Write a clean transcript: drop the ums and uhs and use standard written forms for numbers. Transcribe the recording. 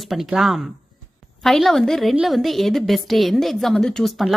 பண்ணிக்கலாம். ஃபைனலாக வந்து ரெண்டில் வந்து எது பெஸ்ட்டு, எந்த எக்ஸாம் வந்து சூஸ் பண்ணலாம்?